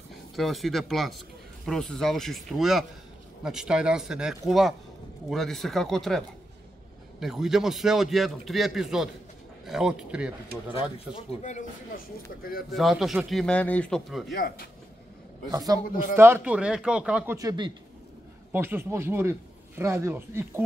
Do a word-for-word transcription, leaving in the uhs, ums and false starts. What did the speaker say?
Treba se ide planski. Prvo se završi struja, znači taj dan se ne kuva, uradi se kako treba. Nego idemo sve odjednom, tri epizode. Evo ti tri epizode, radi se struja. Mene uzimaš usta kad ja te... Zato što ti mene isto pljuješ. Ja? Ja sam u startu rekao kako će biti. Pošto smo žurili, radilo se. I